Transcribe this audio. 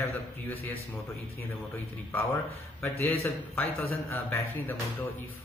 Have the previous year's Moto E3 and the Moto E3 Power, but there is a 5000 battery in the Moto.